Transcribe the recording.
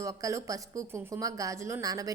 వక్కలు, పసుపు, కుంకుమ, గాజులు నానబెట్టి.